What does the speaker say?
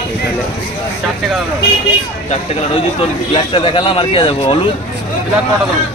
এখানে চারটে কালার। চারটে কালার। ওই যে তোর ব্ল্যাকটা দেখালাম, আর কি আছে? হলুদ। ব্ল্যাক কটা দেবো?